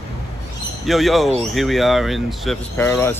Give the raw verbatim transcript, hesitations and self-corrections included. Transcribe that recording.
Yo, yo, here we are in Surfers Paradise.